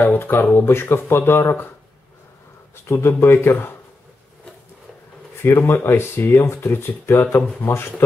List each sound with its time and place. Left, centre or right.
0.0 s speech: left
2.7 s speech: left
5.4 s speech: left